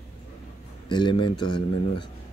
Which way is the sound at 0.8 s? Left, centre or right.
Centre.